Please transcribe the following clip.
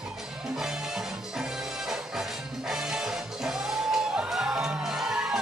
(no speech)